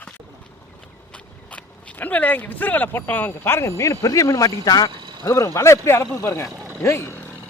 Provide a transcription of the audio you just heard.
நண்பர்களே, இங்கே விசிறு வலை போட்டோம். இங்கே பாருங்க, மீன் பெரிய மீன் மாட்டிக்கிட்டான். அதுக்கப்புறம் வலை எப்படி அலப்புது பாருங்க. ஏய்.